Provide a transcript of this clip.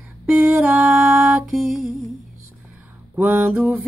Peraquis, quando